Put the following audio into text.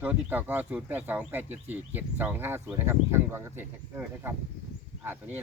โทรติดต่อก็ 0828747250 นะครับช่างดวงเกษตรแทรกเตอร์นะครับ ตัวนี้